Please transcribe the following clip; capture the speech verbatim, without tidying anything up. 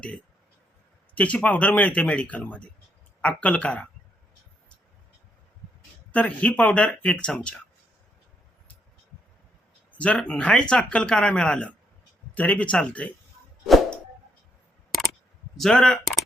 त्याची पावडर मिळते मेडिकलमध्ये, अक्कलकारा. तर ही पावडर एक चमचा. जर नाहीच अक्कलकारा मिळालं तरी बी चालतंय. जर.